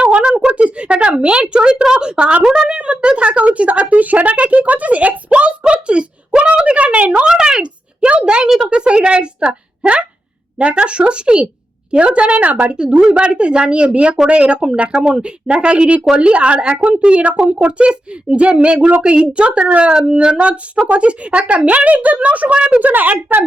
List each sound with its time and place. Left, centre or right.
0.0 s a sound: right
1.1 s a woman's voice: right
7.1 s speech: centre
7.6 s speech: right
8.4 s speech: centre
8.7 s a woman's voice: right
12.7 s a woman's voice: right
22.9 s speech: right